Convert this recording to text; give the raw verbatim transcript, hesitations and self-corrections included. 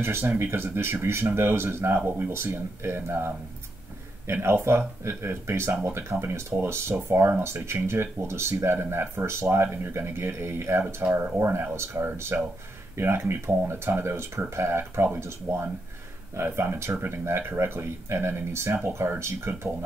Interesting because the distribution of those is not what we will see in, in, um, in alpha. It, it's based on what the company has told us so far. Unless they change it, we'll just see that in that first slot, and you're gonna get a avatar or an Atlas card. So you're not gonna be pulling a ton of those per pack, probably just one, uh, if I'm interpreting that correctly. And then in these sample cards, you could pull